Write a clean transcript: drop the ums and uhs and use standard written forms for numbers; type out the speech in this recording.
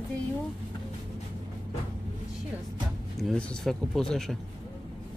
Eu și ăsta. Eu să-ți fac o poză așa.